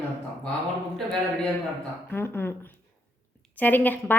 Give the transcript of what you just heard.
அர்த்தம். வாவான்னு கூப்பிட்டா வேலை ரெடியாக இருக்குன்னு அர்த்தம். ம் ம் சரிங்க. பாய்.